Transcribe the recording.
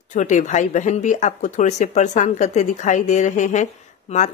छोटे भाई बहन भी आपको थोड़े से परेशान करते दिखाई दे रहे हैं। माता।